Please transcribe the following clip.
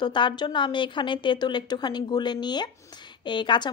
তো তার জন্য আমি এখানে তেঁতুল একটুখানি গুলে নিয়ে এই কাঁচা।